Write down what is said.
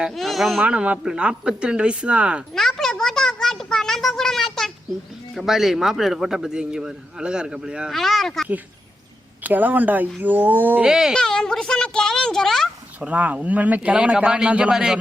தரமான மாப்பிள்ளை, 42 வயசு தான். மாப்பிள்ளை போட்டோ காட்டுப்பா, நம்ப கூட மாட்டேன். கபாலி, மாப்பிள்ளையோட போட்டோ பத்தி இங்க பாரு, அழகா இருக்காப்லையா? அழகா இருக்கா? கிழவன்டா, ஐயோ. ஏய். என் புருஷனை கேவன் சொல்ற. சொன்னா உண்மையுமே கிழவன. கிழவன் கபாலி, இங்க பாரு.